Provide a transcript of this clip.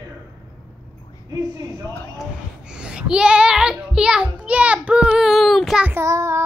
He sees all. Yeah, boom, caca.